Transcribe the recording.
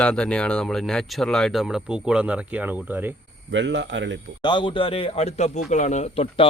തന്നെയാണ് നമ്മൾ നാച്ചുറലായിട്ട് നമ്മുടെ പൂക്കൂടം നിറയ്ക്കുകയാണ് കൂട്ടുകാരെ. വെള്ള അരളിപ്പൂ. ആ കൂട്ടുകാരെ, അടുത്ത പൂക്കളാണ് തൊട്ടാ.